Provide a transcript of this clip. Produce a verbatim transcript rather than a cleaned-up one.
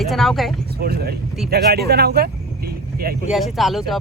तिचं नाव काय? स्पोर्ट्स गाडी. ती त्या गाडीचं नाव काय? ती ती ऐकून ती अशी चालवतो.